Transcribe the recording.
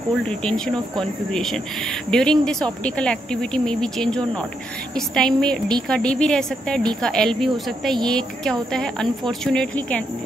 Called retention of configuration. During this optical activity may be change or not. इस time में D का D भी रह सकता है, डी का एल भी हो सकता है। ये एक क्या होता है, अनफॉर्चुनेटली।